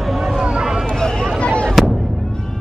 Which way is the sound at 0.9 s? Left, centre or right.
Centre.